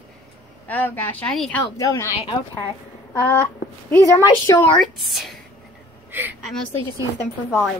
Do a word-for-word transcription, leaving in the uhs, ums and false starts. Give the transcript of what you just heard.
Oh gosh, I need help, don't I? Okay. Uh, these are my shorts. I mostly just use them for volleyball.